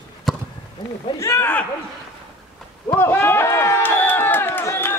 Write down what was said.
Борис, Борис.